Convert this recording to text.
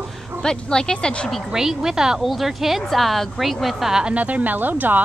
But like I said, she'd be great with older kids, great with another mellow dog.